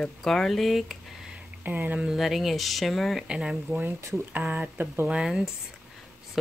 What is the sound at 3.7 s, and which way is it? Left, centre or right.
Speech, right.